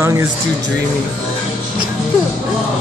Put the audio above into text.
Song is too dreamy.